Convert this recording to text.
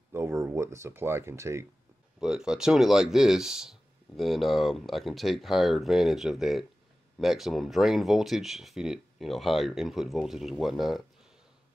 over what the supply can take. But if I tune it like this, then I can take higher advantage of that maximum drain voltage, feed it, higher input voltage and whatnot.